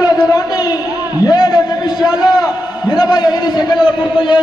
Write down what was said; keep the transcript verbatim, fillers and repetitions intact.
దూరాన్ని ఏడు నిమిషాల ఇరవై ఐదు సెకండ్ల పూర్తి.